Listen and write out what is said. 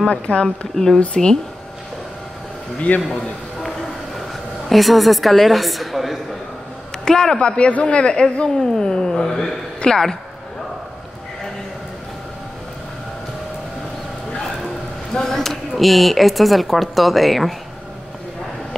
Camp Lucy. Bien bonito. Esas escaleras. Claro, papi, es un... Claro. Y este es el cuarto de...